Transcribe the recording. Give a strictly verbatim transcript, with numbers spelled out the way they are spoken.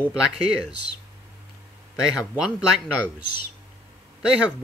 Black ears. They have one black nose. They have.